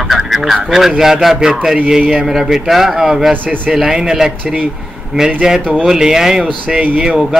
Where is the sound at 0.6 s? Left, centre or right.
Centre.